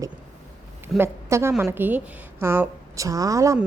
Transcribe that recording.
మెత్తగా మనకి చాలా.